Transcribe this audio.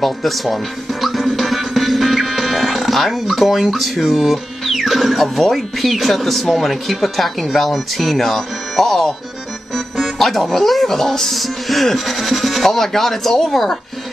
About this one. I'm going to avoid Peach at this moment and keep attacking Valentina. Uh-oh. I don't believe this! Oh my god, it's over!